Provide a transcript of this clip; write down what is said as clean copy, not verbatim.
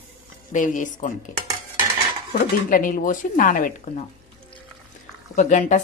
Gravy చేసుకోనికి. ఇప్పుడు దీంట్లో నీళ్ళు పోసి నానబెట్టుకుందాం. ఒక గంట.